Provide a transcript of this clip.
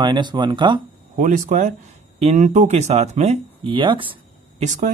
-1 का whole square into के साथ में एक्स स्क्वायर।